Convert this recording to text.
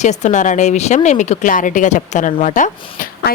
చేస్తున్నారు అనే విషయం నేను మీకు క్లారిటీగా చెప్తానమాట.